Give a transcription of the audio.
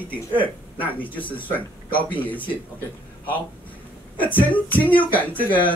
1.2，那你就是算高病原性。OK，好，那禽流感这个。